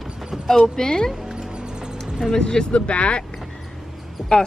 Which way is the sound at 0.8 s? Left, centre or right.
Centre.